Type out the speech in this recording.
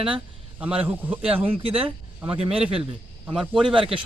না, আমার হুমকি দেয়, আমাকে মেরে ফেলবে, আমার পরিবারকে।